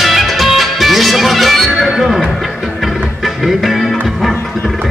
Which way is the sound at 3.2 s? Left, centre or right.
Centre.